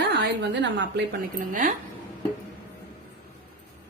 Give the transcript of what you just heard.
Oil வந்து நம்ம apply பண்ணிக்கணுங்க.